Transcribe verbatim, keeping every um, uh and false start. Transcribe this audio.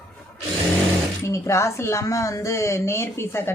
நீங்கள் கிராஸ் இல்லாமல் வந்து நேர் பீஸாக கட்.